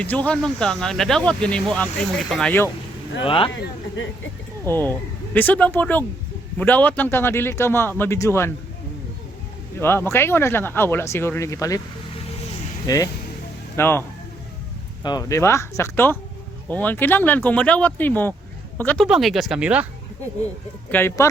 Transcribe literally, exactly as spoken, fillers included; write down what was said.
Videohan man ka nga nadawat gyud nimo ang imong gipangayo, di ba? Oh, lisod man pod og mudawat lang ka nga dili ka ma mabidyuhan. Di ba? Makaingon na lang, ah, wala siguro ni gipalit. Eh? No. Oh, di ba? Sakto? Kung ang kinahanglan kung madawat nimo, magatubang igas kamera. Kay para.